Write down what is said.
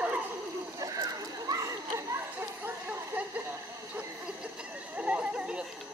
Нет.